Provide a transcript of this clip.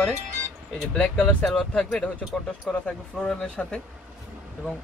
এই যে black colour salwar থাকবে, এটা হচ্ছে কন্ট্রাস্ট করা থাকবে ফ্লোরালের সাথে, এবং